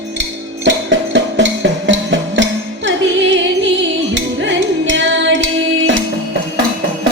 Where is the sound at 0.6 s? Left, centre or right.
Right.